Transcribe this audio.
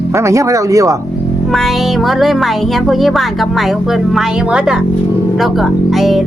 ไฟไหม้เฮียนเขาเจ้าอีหลีวะ ไหม้หมดเลยไหม้เฮียนผู้ใหญ่บ้านกับไหม้ของเพิ่นไหม้หมดอ่ะแล้วก็ไอ้